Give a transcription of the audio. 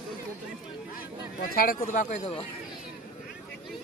ପଛଆଡ଼େ କୁଦବା କହିଦେବ।